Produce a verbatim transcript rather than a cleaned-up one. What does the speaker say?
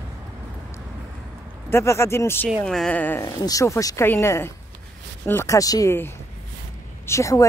دابا غادي نمشي نشوف واش كاين، نلقى شي شي حوايج.